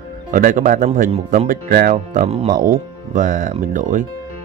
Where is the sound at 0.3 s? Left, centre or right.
Right.